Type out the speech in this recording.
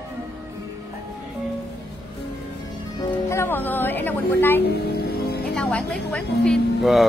Hello mọi người, em là Quỳnh Quỳnh đây. Em là quản lý của quán Phim. Wow.